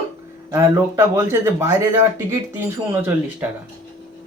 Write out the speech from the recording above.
লোকটা বলছে যে বাইরে যাওয়ার টিকিট 339 টাকা।